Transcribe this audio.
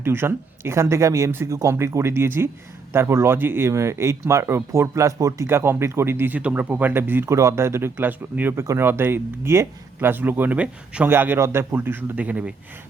Tuition. এখান থেকে আমি এমসিকিউ কমপ্লিট করে দিয়েছি। তারপর logic 8 mark 4+4 টিকা কমপ্লিট করে দিয়েছি। তোমরা প্রোফাইলটা ভিজিট করে অধ্যায় ধরে ক্লাস নিরপেক্ষণের অধ্যায় গিয়ে ক্লাসগুলো করে নেবে, সঙ্গে আগের অধ্যায় ফুল টিউশনটা দেখে নেবে।